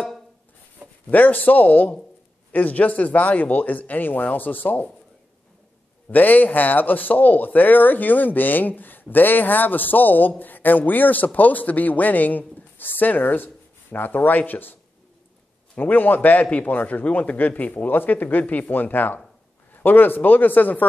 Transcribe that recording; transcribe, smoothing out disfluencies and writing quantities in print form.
Their soul is just as valuable as anyone else's soul. They have a soul. If they are a human being, they have a soul, and we are supposed to be winning sinners, not the righteous. And we don't want bad people in our church. We want the good people. Let's get the good people in town. Look what it says in 1